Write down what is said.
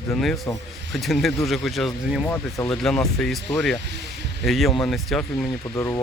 Денисом. Хоч він не дуже хоче зніматися, але для нас це історія. Є у мене стяг, він мені подарував.